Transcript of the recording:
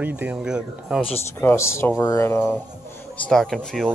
Pretty damn good. I was just across over at Stockenfield.